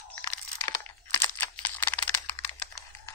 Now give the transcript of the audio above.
(no speech)